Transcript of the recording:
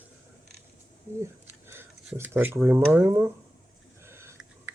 І ось так виймаємо.